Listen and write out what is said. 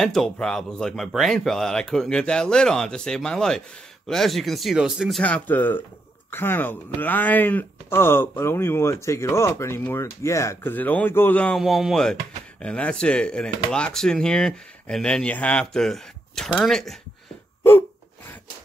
Mental problems, like my brain fell out. I couldn't get that lid on to save my life. But as you can see, those things have to kind of line up. I don't even want to take it off anymore. Yeah, because it only goes on one way, and that's it. And it locks in here, and then you have to turn it. Boop.